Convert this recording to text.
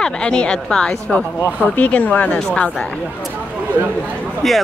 Have any advice for vegan runners out there? Yeah.